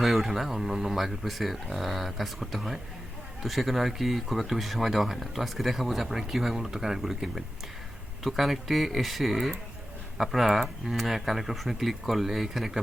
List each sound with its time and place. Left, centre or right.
0.0 s speech: centre